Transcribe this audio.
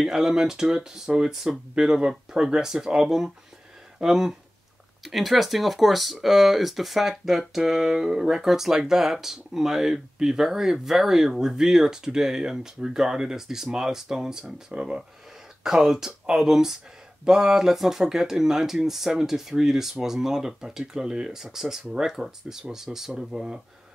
Element to it, so it's a bit of a progressive album. Interesting, of course, is the fact that records like that might be very, very revered today and regarded as these milestones and sort of a cult albums. But let's not forget, in 1973, this was not a particularly successful record. This was a sort of a